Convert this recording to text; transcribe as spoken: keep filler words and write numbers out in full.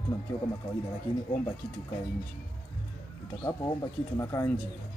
Na mkeo kama kawaida, lakini omba kiti ukae nje. Utakapoomba kitu nakaa nje.